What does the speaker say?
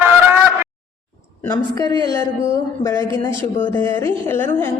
ನಮಸ್ಕಾರ ರೀ ಎಲ್ಲರಿಗೂ, ಬೆಳಗಿನ ಶುಭೋದಯ ರೀ. ಎಲ್ಲರೂ ಹೆಂಗೆ?